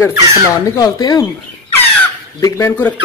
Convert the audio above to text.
घर से सामान निकालते हैं हम, बिग मैन को रखते।